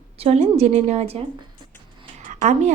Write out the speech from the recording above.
চলেন জেনে নেওয়া যাক। আমি।